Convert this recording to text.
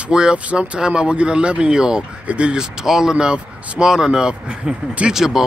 12, sometime I will get an 11-year-old if they're just tall enough, smart enough, teachable.